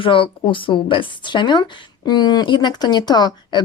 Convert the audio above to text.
Kłusu bez strzemion. Jednak to nie to.